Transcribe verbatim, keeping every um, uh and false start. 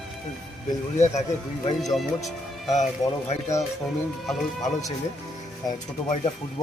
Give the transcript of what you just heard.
বেলঘরিয়া থাকে, দুই ভাই যমজ। আহ, বড় ভাইটা সৌমিক, ভালো ভালো ছেলে, আহ, ছোট ভাইটা ফুটবল।